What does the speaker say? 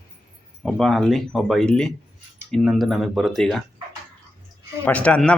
ಒಬ್ಬ ಅಲ್ಲಿ, ಒಬ್ಬ ಇಲ್ಲಿ, ಇನ್ನೊಂದು ನಮಗೆ ಬರುತ್ತೆ ಈಗ. ಫಸ್ಟ್ ಅನ್ನ.